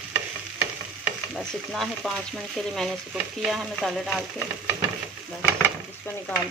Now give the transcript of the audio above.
बस इतना ही 5 मिनट के लिए मैंने इसे कुक किया है मसाले डाल के। बस अब इसको निकाल।